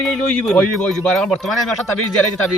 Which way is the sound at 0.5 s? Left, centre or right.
Centre.